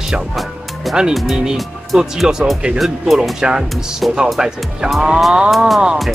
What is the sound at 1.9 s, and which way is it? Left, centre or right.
Speech, centre.